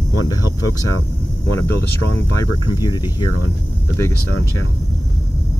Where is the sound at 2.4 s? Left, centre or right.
Centre.